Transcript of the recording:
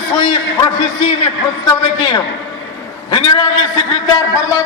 Своїх професійних представників. Генеральний секретар парламенту.